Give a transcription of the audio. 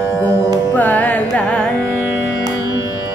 Gopala.